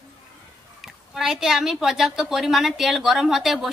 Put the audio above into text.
কড়াইতে আমি পর্যাপ্ত পরিমাণে তেল গরম হতে।